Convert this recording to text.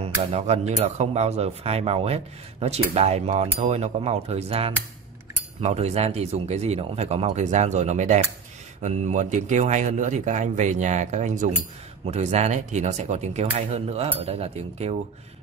Và nó gần như là không bao giờ phai màu hết, nó chỉ bài mòn thôi, nó có màu thời gian. Màu thời gian thì dùng cái gì nó cũng phải có màu thời gian rồi nó mới đẹp. Còn muốn tiếng kêu hay hơn nữa thì các anh về nhà các anh dùng một thời gian ấy thì nó sẽ có tiếng kêu hay hơn nữa. Ở đây là tiếng kêu.